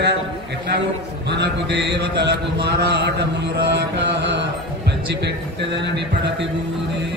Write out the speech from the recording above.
ఎట్లాగో మనకు దేవతలకు మారాటములు రాక పంచిపెట్టెదనని పడతి బూనే.